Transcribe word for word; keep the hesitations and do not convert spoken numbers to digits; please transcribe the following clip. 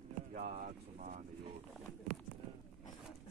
Ja, Jaaksomaan juuri.